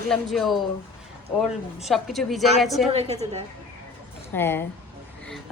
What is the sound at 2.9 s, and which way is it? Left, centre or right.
Speech, centre.